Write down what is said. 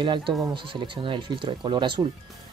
El alto vamos a seleccionar el filtro de color azul.